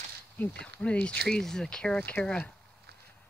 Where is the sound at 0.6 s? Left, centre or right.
Left.